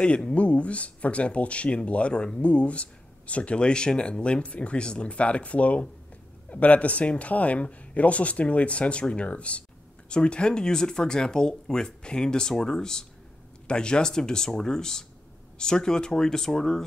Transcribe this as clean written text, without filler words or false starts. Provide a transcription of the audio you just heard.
It moves, for example, qi and blood, or it moves circulation and lymph, increases lymphatic flow. But at the same time, it also stimulates sensory nerves. So we tend to use it, for example, with pain disorders, digestive disorders, circulatory disorders.